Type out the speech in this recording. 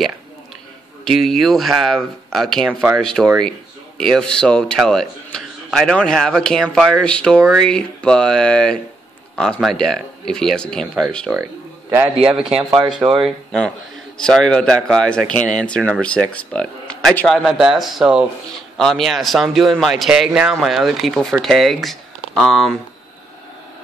Yeah. Do you have a campfire story? If so, tell it. I don't have a campfire story, but I'll ask my dad if he has a campfire story. Dad, do you have a campfire story? No. Sorry about that, guys. I can't answer number 6, but I tried my best. So, yeah, so I'm doing my tag now, my other people for tags.